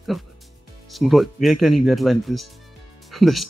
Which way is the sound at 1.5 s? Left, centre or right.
Left.